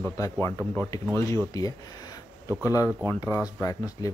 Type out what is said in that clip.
होता है, quantum dot technology होती है, तो colour, contrast, brightness level.